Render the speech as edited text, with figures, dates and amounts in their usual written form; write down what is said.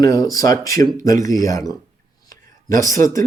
സാക്ഷ്യം നൽകുകയാണ്. നസ്രത്തിൽ.